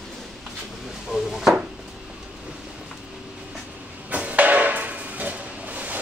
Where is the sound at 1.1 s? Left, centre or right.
Centre.